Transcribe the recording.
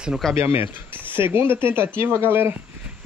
No cabeamento. Segunda tentativa, galera.